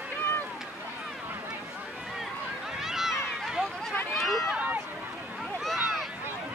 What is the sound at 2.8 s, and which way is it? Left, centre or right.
Run, centre.